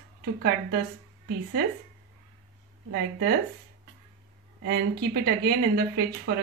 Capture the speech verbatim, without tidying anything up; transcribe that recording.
To cut the pieces like this and keep it again in the fridge for a